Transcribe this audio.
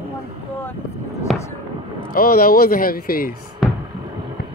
Oh my god, Oh, that was a happy face.